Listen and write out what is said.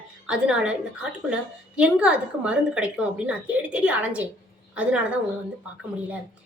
அதனால இந்த காட்டுக்குள்ளே எங்கே அதுக்கு மருந்து கிடைக்கும் அப்படின்னு நான் தேடி தேடி அலைஞ்சேன். அதனால தான் உங்களை வந்து பார்க்க முடியல.